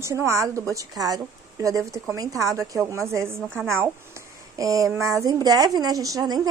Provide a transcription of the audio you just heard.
Continuado do Boticário. Já devo ter comentado aqui algumas vezes no canal. Mas em breve, né, a gente já nem